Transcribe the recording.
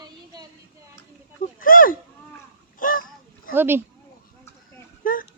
OB.